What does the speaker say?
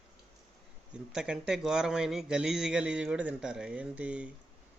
ఇంతకంటే ఘోరమైన గలీజు గలీజు కూడా తింటారు ఏంటి?